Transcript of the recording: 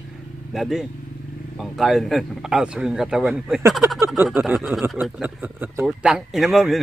Daddy, pangkain na ng aso yung katawan mo. Putang ina mo.